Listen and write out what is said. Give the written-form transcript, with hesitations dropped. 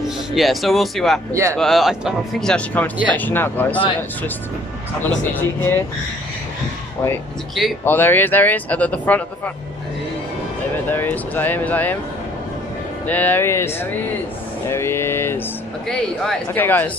Yeah, so we'll see what happens. Yeah. But I think he's actually coming to the station now, guys. So let's just have a look. Is he here? Wait. Is it cute? Oh, there he is, there he is. At the front, at the front. There he is. Is that him? Is that him? Yeah, there he is. There he is. There he is. Okay, all right. Okay, guys.